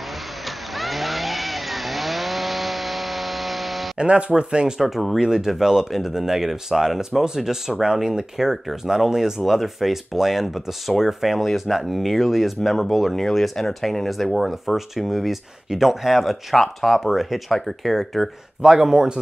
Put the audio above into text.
And that's where things start to really develop into the negative side, and it's mostly just surrounding the characters. Not only is Leatherface bland, but the Sawyer family is not nearly as memorable or nearly as entertaining as they were in the first two movies. You don't have a Chop Top or a Hitchhiker character. Viggo Mortensen